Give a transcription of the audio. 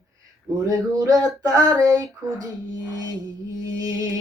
ঘুরে ঘুরে তারেই খুঁজি।